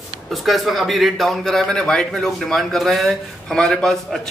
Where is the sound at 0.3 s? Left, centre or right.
Centre.